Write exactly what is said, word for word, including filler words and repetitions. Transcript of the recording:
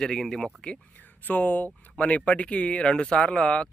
జరిగింది మొక్కకి. సో మనం ఇప్పటికీ రెండు సార్లు.